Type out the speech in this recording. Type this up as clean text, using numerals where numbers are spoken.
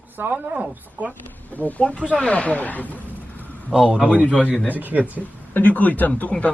사우나는 없을걸? 뭐 골프장이나 그런 거 있거든. 아, 어려워. 아버님 좋아하시겠네. 찍히겠지? 아니, 그거 있잖아. 뚜껑.